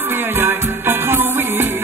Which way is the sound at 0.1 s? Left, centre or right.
Right.